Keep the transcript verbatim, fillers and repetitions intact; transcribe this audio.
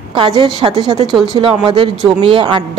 কাজের সাথে সাথে চলছিল আমাদের জমিয়ে আড্ডা।